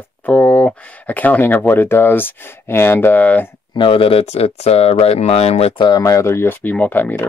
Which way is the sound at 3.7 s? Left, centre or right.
Left.